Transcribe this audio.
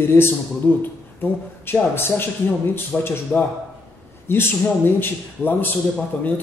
Interesse no produto? Então, Tiago, você acha que realmente isso vai te ajudar? Isso realmente lá no seu departamento